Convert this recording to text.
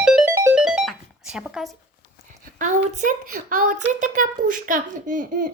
Так, ще показуй. А оце така пушка.